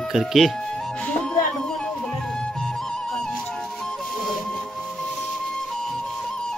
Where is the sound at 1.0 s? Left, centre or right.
Left.